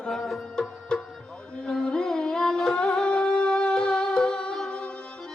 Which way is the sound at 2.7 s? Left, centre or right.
Centre.